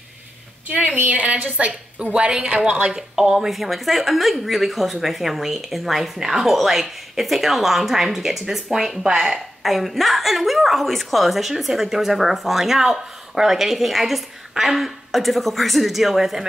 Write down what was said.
Do you know what I mean? And I just like wedding, I want like all my family, because I'm like really close with my family in life now. Like it's taken a long time to get to this point, but I'm not, and we were always close. I shouldn't say like there was ever a falling out or like anything. I'm a difficult person to deal with, and